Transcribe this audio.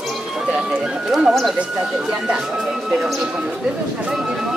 De las de Decathlon, o bueno, de estas de andar, pero que con los dedos al aire no.